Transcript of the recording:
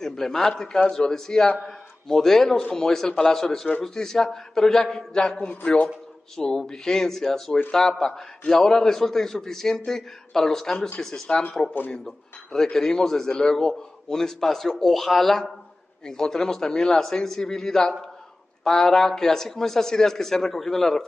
Emblemáticas, yo decía, modelos como es el Palacio de Ciudad Justicia, pero ya cumplió su vigencia, su etapa, y ahora resulta insuficiente para los cambios que se están proponiendo. Requerimos, desde luego, un espacio, ojalá encontremos también la sensibilidad para que, así como esas ideas que se han recogido en la